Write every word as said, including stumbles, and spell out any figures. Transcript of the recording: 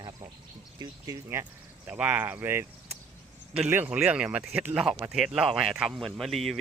นะครับผมจื้อจื้ออย่างเงี้ยแต่ว่าเว เรื่องของเรื่องเนี่ยมา test รอกมา test รอกมาทำเหมือนมารี